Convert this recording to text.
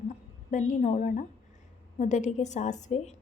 ಬನ್ನಿ ನೋಡೋಣ. ಮೊದಲಿಗೆ ಸಾಸಿವೆ.